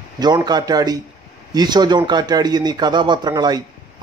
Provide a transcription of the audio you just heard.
John കാറ്റാടി, Isho John കാറ്റാടി എന്നീ കഥാപാത്രങ്ങളായി.